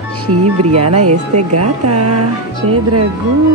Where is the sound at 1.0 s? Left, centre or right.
Right.